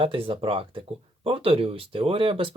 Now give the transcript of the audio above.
За практику. Повторюсь, теорія без.